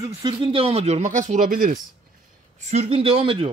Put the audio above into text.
Sürgün devam ediyor. Makas vurabiliriz. Sürgün devam ediyor.